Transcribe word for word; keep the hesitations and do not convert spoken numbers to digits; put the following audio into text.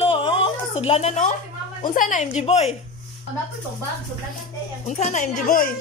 Oh, sudlanan oh. Unsa na M G Boy? Unsa na M G Boy?